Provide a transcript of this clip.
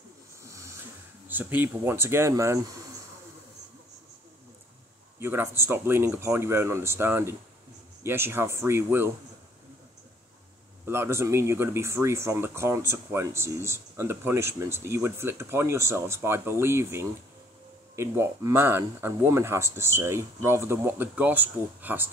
So people, once again, man, you're going to have to stop leaning upon your own understanding. Yes, you have free will, but that doesn't mean you're going to be free from the consequences and the punishments that you inflict upon yourselves by believing in what man and woman has to say rather than what the gospel has to